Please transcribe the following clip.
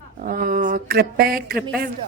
ಕ್ರೆಪೆ.